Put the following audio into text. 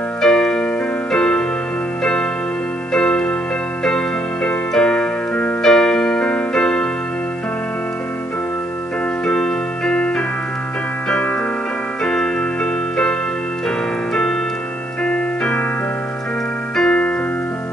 (no speech)